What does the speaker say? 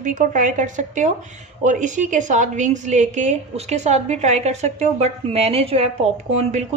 को ट्राई कर सकते हो और इसी के साथ विंग्स लेके उसके साथ भी ट्राई कर सकते हो। बट मैंने जो है पॉपकॉर्न बिल्कुल।